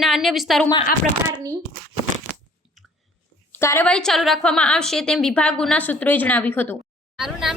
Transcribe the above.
અન્ય વિસ્તારોમાં આ પ્રકારની કાર્યવાહી ચાલુ રાખવામાં આવશે તેમ વિભાગોના સૂત્રોએ જણાવ્યું હતું. મારું નામ